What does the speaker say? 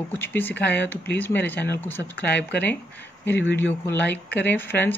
कुछ भी सिखाया तो प्लीज़ मेरे चैनल को सब्सक्राइब करें, मेरी वीडियो को लाइक करें। फ्रेंड्स।